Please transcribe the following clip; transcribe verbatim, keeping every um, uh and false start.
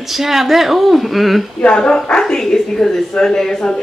Child, that, ooh. Mm. Y'all don't, I think it's because it's Sunday or something.